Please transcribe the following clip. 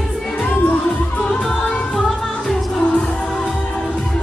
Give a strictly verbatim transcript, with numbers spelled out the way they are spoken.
Comment y croire un jour.